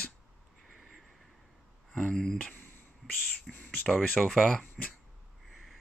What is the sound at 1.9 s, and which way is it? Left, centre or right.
Speech, centre.